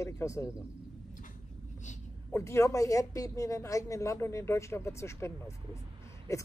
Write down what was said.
Amerika selber. Und die haben ein Erdbeben in ihrem eigenen Land und in Deutschland wird zu Spenden aufgerufen. Jetzt